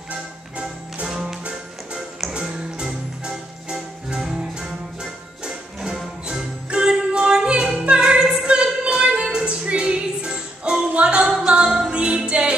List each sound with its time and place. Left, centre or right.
0.1 s music: right
1.0 s music: centre
2.3 s music: centre